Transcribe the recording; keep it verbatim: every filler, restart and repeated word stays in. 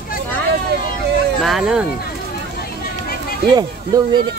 만 원. 예, 너 왜 이래?